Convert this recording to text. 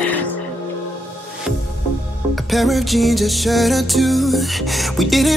A pair of jeans, a shirt or two. We didn't.